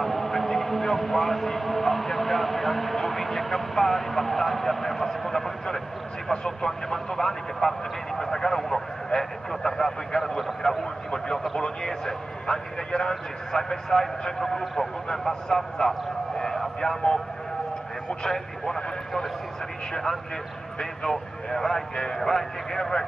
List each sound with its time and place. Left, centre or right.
0.0 s a man's voice: centre
16.3 s a sound: centre
18.2 s speech: centre
19.9 s a man's voice: centre